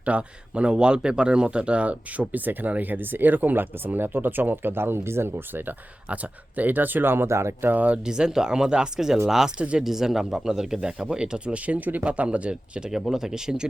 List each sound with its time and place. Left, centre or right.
0.0 s speech: right
6.6 s speech: right
7.3 s speech: right
7.7 s speech: right
8.0 s speech: centre
9.8 s speech: centre
12.9 s speech: centre